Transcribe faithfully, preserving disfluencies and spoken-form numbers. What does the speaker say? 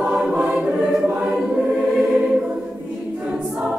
Mein Glück, mein Leben, wie könnt's